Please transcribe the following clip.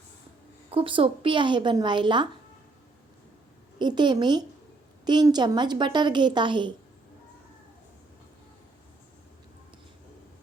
खूप सोपी आहे बनवायला. इथे मी 3 चम्मच बटर घेत आहे.